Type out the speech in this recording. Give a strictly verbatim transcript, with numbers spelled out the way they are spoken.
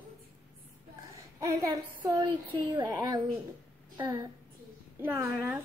And I'm sorry to you, El, uh, Nara.